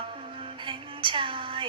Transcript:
แห่งชาย